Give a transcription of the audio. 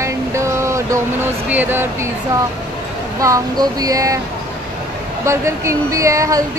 And Domino's भी है इधर, पिज़्ज़ा, वांगो भी है, बर्गर किंग भी है, हल्दी।